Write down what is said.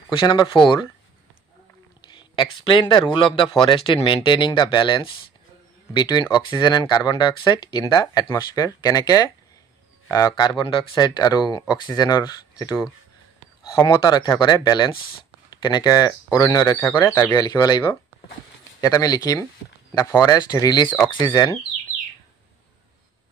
Question number 4, explain the role of the forest in maintaining the balance between oxygen and carbon dioxide in the atmosphere. কেনেকৈ carbon dioxide আৰু অক্সিজেনৰ যিটো সমতা ৰক্ষা কৰে, balance কেনেকৈ অৰণ্য ৰক্ষা কৰে, তাৰ বিষয়ে লিখিব লাগিব। ইয়াত আমি লিখিম, the forest release oxygen.